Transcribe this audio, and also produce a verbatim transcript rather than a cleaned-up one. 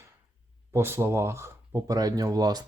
По словах попереднього власника.